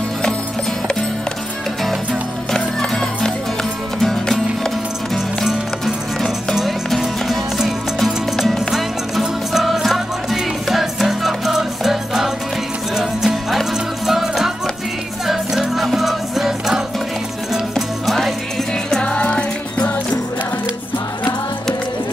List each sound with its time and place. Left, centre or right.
2.5 s music: centre
7.2 s music: centre
17.5 s music: centre
19.0 s music: left